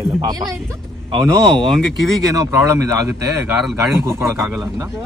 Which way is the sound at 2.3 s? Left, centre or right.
Centre.